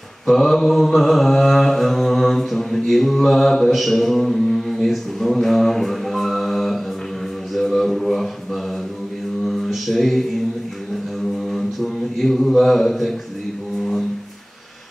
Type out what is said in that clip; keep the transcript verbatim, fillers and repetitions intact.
قالوا ما أنتم إلا بشر مثلنا وما أنزل الرحمن من شيء إن أنتم إلا تكذبون.